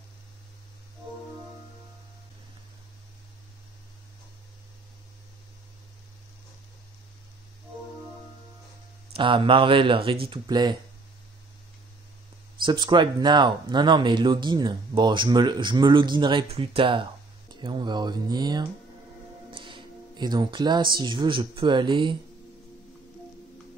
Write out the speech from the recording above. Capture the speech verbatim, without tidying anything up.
Ah, Marvel, ready to play. Subscribe now. Non, non, mais login. Bon, je me, je me loginerai plus tard. Ok, on va revenir. Et donc là, si je veux, je peux aller.